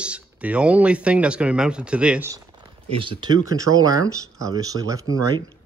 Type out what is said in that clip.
The only thing that's going to be mounted to this is the two control arms, obviously left and right.